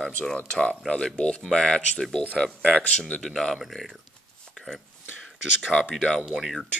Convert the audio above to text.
Times it on top. Now they both match. They both have x in the denominator. Okay. Just copy down one of your two.